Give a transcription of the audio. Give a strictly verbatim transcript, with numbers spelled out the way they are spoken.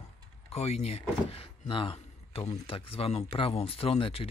Spokojnie na tą tak zwaną prawą stronę, czyli